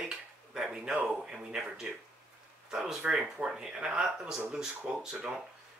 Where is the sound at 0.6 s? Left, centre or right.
Centre.